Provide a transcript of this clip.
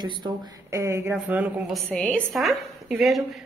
Eu estou gravando com vocês, tá? E vejam.